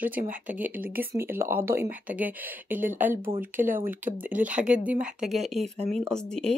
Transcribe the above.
محتاجاه، اللي جسمي، اللي اعضائي محتاجاه، اللي القلب والكلى والكبد، اللي الحاجات دي محتاجاه إيه، فاهمين قصدي إيه؟